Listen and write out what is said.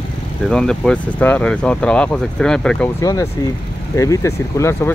De donde pues se está realizando trabajos, extreme precauciones y evite circular sobre